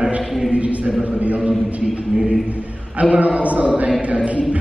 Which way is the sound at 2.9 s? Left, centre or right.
Right.